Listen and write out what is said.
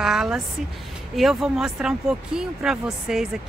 Palace. E eu vou mostrar um pouquinho para vocês aqui.